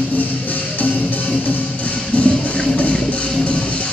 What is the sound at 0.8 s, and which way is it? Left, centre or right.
Music, left.